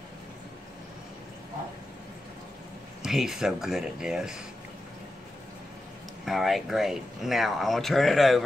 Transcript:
He's so good at this. All right, great. Now, I'm going to turn it over.